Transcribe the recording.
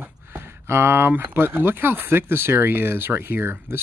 But look how thick this area is right here.